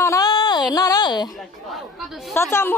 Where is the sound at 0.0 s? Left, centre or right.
Centre.